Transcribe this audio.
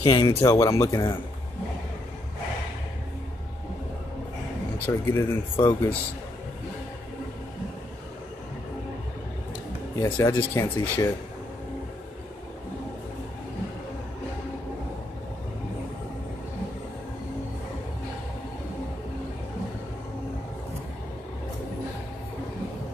Can't even tell what I'm looking at. I'm trying to get it in focus. Yeah, see, I just can't see shit.